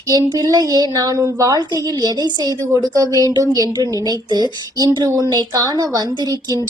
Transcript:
என் பிள்ளையே, நான் உன் வாழ்க்கையில் எதை செய்து கொடுக்க வேண்டும் என்று நினைத்து இன்று உன்னை காண வந்திருக்கின்றேன்.